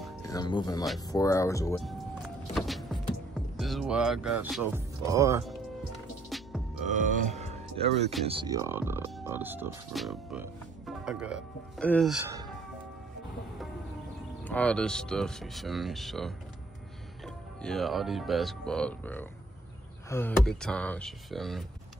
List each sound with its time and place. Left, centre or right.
0.3 s speech: centre
1.8 s vehicle: centre
2.5 s power windows: centre
3.3 s speech: centre
6.3 s music: centre
6.9 s speech: right; by 12.2 s centre
14.4 s speech: centre
17.6 s speech: centre